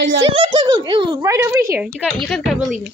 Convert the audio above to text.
See, look, look, look. It was right over here. You guys gotta believe me.